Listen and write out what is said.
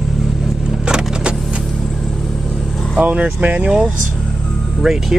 Owner's manuals right here.